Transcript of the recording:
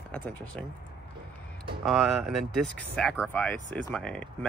That's interesting. And then Disc Sacrifice is my